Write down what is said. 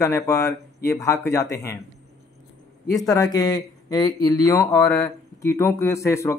करने पर ये भाग जाते हैं। इस तरह के इल्लियों और कीटों से सुरक्षा।